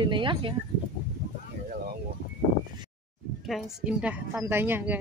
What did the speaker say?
Ini ya. Guys, indah pantainya, guys.